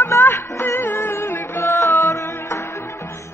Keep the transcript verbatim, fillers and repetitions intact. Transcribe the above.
Məhdin qarı.